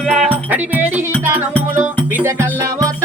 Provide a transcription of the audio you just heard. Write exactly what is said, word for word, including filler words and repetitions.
నడిపేడి దానములు బిడ్డ కల్లా.